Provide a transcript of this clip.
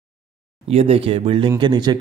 ये देखिए बिल्डिंग के नीचे।